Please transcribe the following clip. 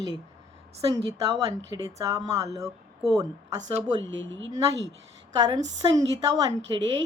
संगीता वानखेडेचा मालक कोण असं बोललेली नाही, कारण संगीता वानखेडे.